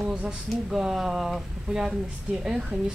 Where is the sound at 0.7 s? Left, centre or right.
Centre.